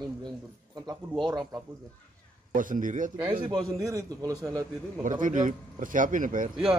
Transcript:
Bukan pelaku, dua orang pelakunya. Bawa sendiri atau kayaknya sih bawa sendiri itu kalau saya lihat ini. Berarti dipersiapin ya, Pak? Iya.